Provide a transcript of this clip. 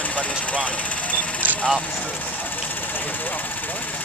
Anybody's run.